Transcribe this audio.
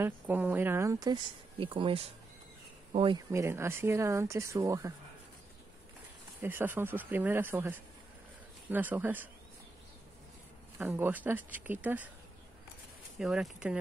Cómo era antes y cómo es hoy. Miren, así era antes su hoja. Esas son sus primeras hojas. Unas hojas angostas, chiquitas. Y ahora aquí tenemos.